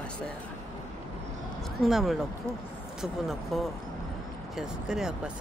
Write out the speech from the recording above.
왔어요. 콩나물 넣고 두부 넣고 이렇게 해서 끓여갖고 왔어요.